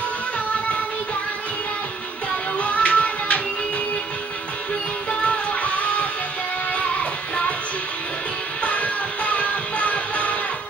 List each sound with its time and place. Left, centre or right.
2.6 s music: left
5.2 s music: left
8.6 s music: left